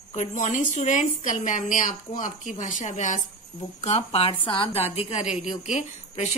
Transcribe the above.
Good morning students, कल ma'am ने आपको आपकी भाषा अभ्यास बुक का पार्ट 7 दादी का रेडियो के प्रश्न।